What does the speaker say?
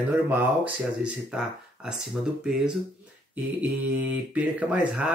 É normal que se às vezes você está acima do peso e perca mais rápido.